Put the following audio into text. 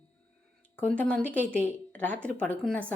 కొంతమందికి అయితే రాత్రి పడుకున్న.